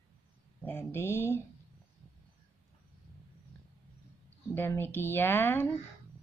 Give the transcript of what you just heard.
Jadi demikian.